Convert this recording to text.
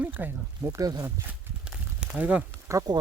이거 못 배운 사람. 아, 이거 갖고.